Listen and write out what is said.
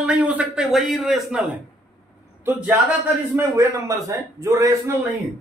नहीं हो सकते, वही इरेशनल है। तो ज्यादातर इसमें वे नंबर्स हैं जो रेशनल नहीं है।